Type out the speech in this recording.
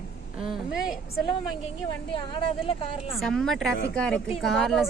அம்மே, சொல்லுமாமா, இங்க எங்கேயும் வண்டி ஆடாதுல்ல கார்லாம். செம்ம டிராஃபிக்காக இருக்கு கார்ல.